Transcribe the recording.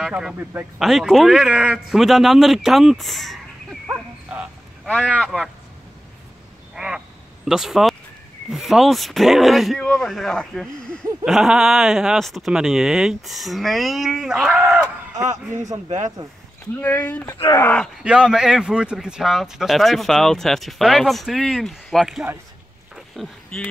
Ik ga op je bek. Ah, kom. Ik weet het. Je moet aan de andere kant. Ah ja, wacht. Dat is vals speler. Ik hierover geraken. Ah ja, stop er maar in je reet. Nee. Ah! Ah, die is aan het bijten. Nee. Ah. Ja, met één voet heb ik het gehaald. Dat is Hij heeft gefaald, hij heeft gefaald. 5 op 10. Wacht, guys.